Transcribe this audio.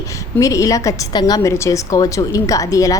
మీరు ఇలా ఖచ్చితంగా మీరు చేసుకోవచ్చు. ఇంకా అది ఎలా